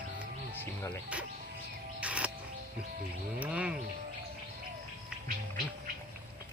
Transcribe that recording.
ชิมกันเลย อื้อหือ